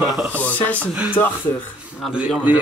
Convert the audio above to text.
86. Nou, dat is jammer.